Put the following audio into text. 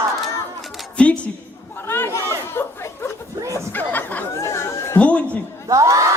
Фіксик. Лунтик.